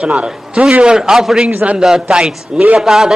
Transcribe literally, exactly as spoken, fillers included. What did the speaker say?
Through your offerings and uh, tithes. మీ యొక్క.